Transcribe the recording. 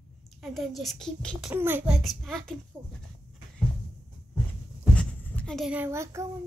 And then just keep kicking my legs back and forth. And then I let go and